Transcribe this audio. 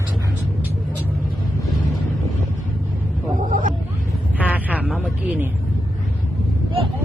พาข้ามมาเมื่อกี้นี่